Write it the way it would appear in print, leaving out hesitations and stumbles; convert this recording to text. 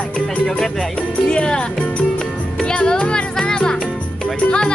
Kita joget ya. Iya. Ya, Bapak mau di sana, Pak.